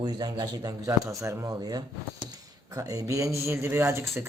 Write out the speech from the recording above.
Bu yüzden gerçekten güzel tasarımı oluyor. Birinci cildi birazcık sıkıcı.